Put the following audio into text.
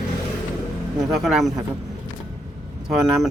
ท่อข้างล่างมันหักครับ ท่อน้ำมัน